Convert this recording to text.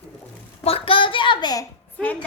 Bakkalcı abi. Sen de.